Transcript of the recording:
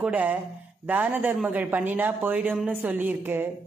கூட தான தர்மங்கள் பண்ணினா போயிடும்னு சொல்லியிருக்கு.